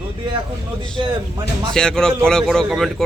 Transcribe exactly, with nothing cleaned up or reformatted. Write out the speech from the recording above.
নদী এখন নদীতে মানে শেয়ার করো, ফলো করো, কমেন্ট করো।